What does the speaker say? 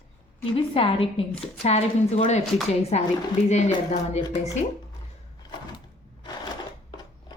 ఇవి sari pins. Sari pins కూడా తెప్పించాయి, sari design చేద్దామని చెప్పేసి.